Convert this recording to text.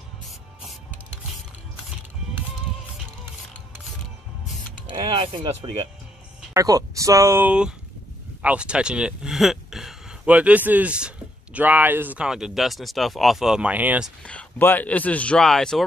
Yeah, I think that's pretty good. All right, cool. So I was touching it. But this is dry. This is kind of like the dust and stuff off of my hands. But this is dry. So what